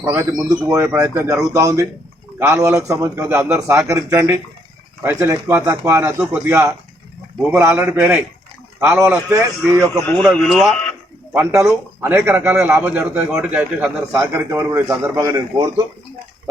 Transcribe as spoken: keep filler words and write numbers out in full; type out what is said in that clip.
ప్రగతి ముందుకు పోయే ప్రయత్నం జరుగుతూ ఉంది. కాలువలకు సంబంధించి కొద్దిగా అందరూ సహకరించండి. పైసలు ఎక్కువ తక్కువ అనద్దు. కొద్దిగా భూములు ఆల్రెడీ పోయినాయి. కాలువలు వస్తే మీ యొక్క భూముల విలువ, పంటలు అనేక రకాలుగా లాభం జరుగుతుంది. కాబట్టి దయచేసి అందరూ సహకరించమని కూడా ఈ సందర్భంగా నేను కోరుతూ.